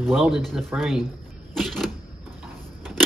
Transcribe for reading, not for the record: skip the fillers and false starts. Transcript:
Welded to the frame.